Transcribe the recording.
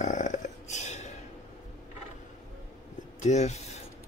The diff.